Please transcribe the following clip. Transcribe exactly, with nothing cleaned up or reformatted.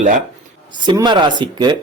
சிம்ம ராசிக்கு.